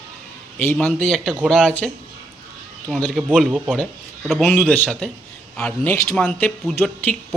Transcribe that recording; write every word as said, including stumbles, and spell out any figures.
এই মান্থেই একটা ঘোরা আছে, তোমাদেরকে বলবো পরে, ওটা বন্ধুদের সাথে। আর নেক্সট মান্থে পুজোর ঠিক।